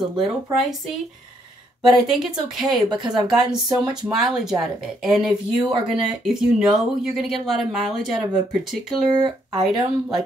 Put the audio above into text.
A little pricey, but I think it's okay because I've gotten so much mileage out of it. And if you know you're gonna get a lot of mileage out of a particular item, like